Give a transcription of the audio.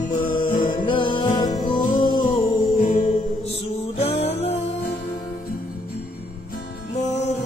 Menegur. Sudahlah.